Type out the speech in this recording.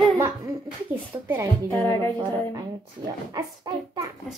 Ma perché stopperà il video? Aspetta, raga, aiutatemi. Anch'io. Aspetta.